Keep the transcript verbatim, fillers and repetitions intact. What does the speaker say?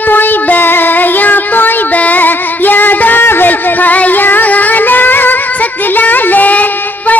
طيبة يا طيبة يا دار الخيانة سكلالة.